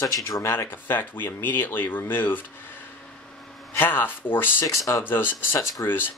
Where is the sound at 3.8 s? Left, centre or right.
Left.